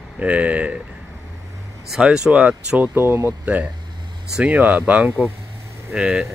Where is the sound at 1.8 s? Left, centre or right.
Centre.